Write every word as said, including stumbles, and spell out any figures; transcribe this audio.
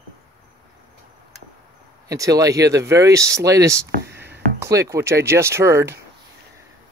Until I hear the very slightest click, which I just heard.